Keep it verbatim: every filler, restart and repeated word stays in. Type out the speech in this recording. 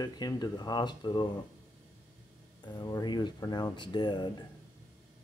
Took him to the hospital uh, where he was pronounced dead.